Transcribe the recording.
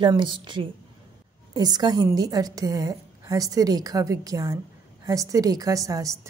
प्लमिस्ट्री, इसका हिंदी अर्थ है हस्तरेखा विज्ञान, हस्तरेखा शास्त्र।